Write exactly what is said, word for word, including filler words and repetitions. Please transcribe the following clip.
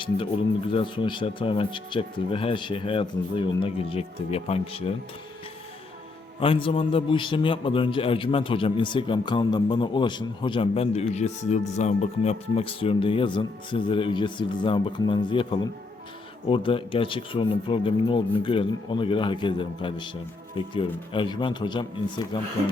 İçinde olumlu güzel sonuçlar tamamen çıkacaktır ve her şey hayatınızda yoluna girecektir yapan kişilerin. Aynı zamanda bu işlemi yapmadan önce Ercüment Hocam Instagram kanalından bana ulaşın. Hocam ben de ücretsiz yıldızname bakımı yaptırmak istiyorum diye yazın. Sizlere ücretsiz yıldızname bakımlarınızı yapalım. Orada gerçek sorunun, problemin ne olduğunu görelim. Ona göre hareket edelim kardeşlerim. Bekliyorum. Ercüment Hocam Instagram kanalından.